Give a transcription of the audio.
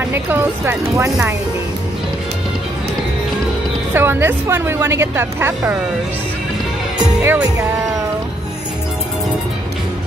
Nickels spent 190. So on this one, we want to get the peppers. There we go.